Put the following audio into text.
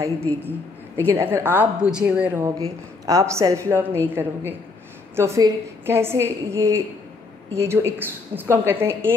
देगी। लेकिन अगर आप बुझे हुए रहोगे, आप सेल्फ लव नहीं करोगे, तो फिर कैसे ये जो एक, इसको हम कहते हैं।